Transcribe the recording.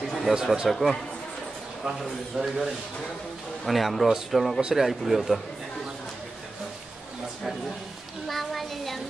10 वर्षको। अनि हाम्रो हस्पिटलमा कसरी आइपुग्यौ त? मामाले ल्याउनु।